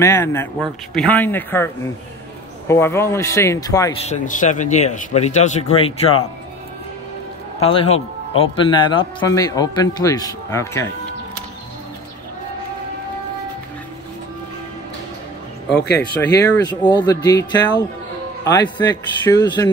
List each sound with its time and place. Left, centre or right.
0.0 s a man's voice: centre
2.7 s a man's voice: centre
4.1 s speech: left
7.6 s a man's voice: centre
16.0 s a man's voice: centre